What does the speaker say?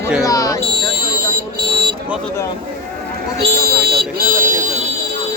কত দাম? এটা দেখতেছেন।